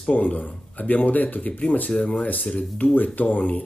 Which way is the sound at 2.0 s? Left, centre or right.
Left.